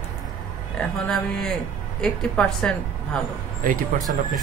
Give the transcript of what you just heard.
এখন আমি 80% ভালো। 80% আপনি।